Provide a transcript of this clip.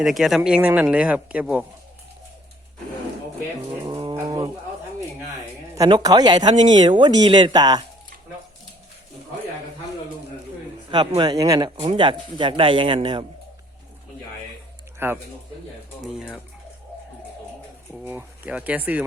แต่แกทำเองทั้งนั้นเลยครับแกบอก เอาแบบ โอ้ เอาทำง่ายๆไง ถ้านกเขาใหญ่ทำอย่างงี้โอ้ดีเลยตา เขาอยากจะทำเราลูกนะลูก ครับเมื่ออย่างนั้นนะผมอยากได้อย่างนั้นนะครับ มันใหญ่ ครับ นกเสียงใหญ่พอ นี่ครับ ลูกผสมกัน โอ้แกว่าแกซื้อ